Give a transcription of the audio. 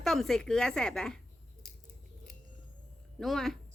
ต้มใส่เกลือแซ่บอะ นัว.